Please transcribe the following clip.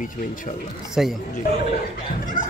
बीच में इंशाल्लाह। सही है जी।